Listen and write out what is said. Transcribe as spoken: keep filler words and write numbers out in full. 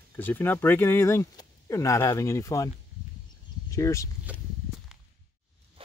'Cause if you're not breaking anything, you're not having any fun. Cheers.